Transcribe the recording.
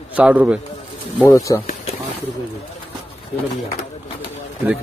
60 रुपये, बहुत अच्छा। 5 रुपये की। चलो भैया। देखिए।